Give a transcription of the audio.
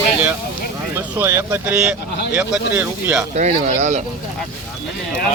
એટલે 231, 31 રૂપિયા. ત્રણ વાર હાલો.